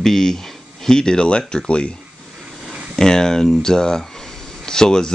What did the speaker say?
Be heated electrically, and so as